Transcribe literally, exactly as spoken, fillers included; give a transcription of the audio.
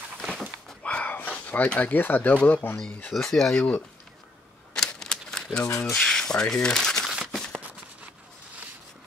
Wow. So I, I guess I double up on these. So let's see how you look. Bella right here.